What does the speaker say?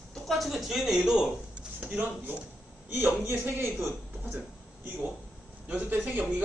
똑같이 그 DNA도 이런 이거 이 염기의 세 개의 그 똑같은 이거 연습 때 세 개 염기가.